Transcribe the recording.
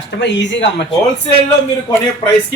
Customer ఈజీగా అమ్మచ్చు. Wholesale లో మీరు కొనే ప్రైస్ కి.